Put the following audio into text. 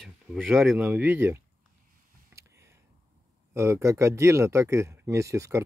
В жареном виде, как отдельно, так и вместе с картофелем.